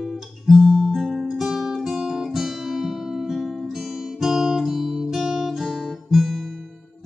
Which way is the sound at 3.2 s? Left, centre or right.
Centre.